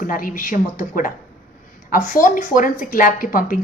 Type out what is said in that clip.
ఈ విషయం మొత్తం కూడా. ఆ ఫోన్ని ఫోరెన్సిక్ ల్యాబ్కి పంపించారు.